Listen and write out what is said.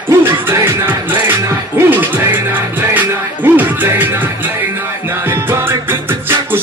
Late night, late night, late night, late night, late night, late night. 나는 밤의 끝에 찾고.